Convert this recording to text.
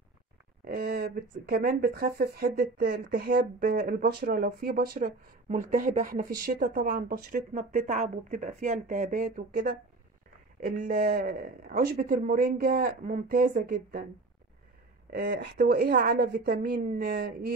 كمان بتخفف حدة التهاب البشرة لو في بشرة ملتهبة. إحنا في الشتاء طبعا بشرتنا بتتعب وبتبقى فيها التهابات وكده. عشبة المورينجا ممتازة جدا. احتوائها على فيتامين اي.